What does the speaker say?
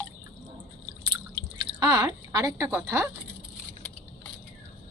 আর আরেকটা কথা।